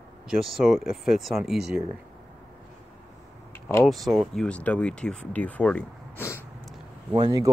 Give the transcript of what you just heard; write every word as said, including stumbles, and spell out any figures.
just so it fits on easier. I also use W D forty. When you go